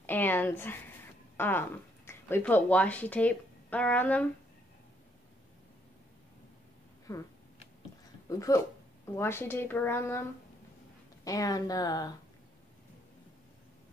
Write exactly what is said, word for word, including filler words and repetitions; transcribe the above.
And um, we put washi tape around them. Hmm. We put washi tape around them, and uh,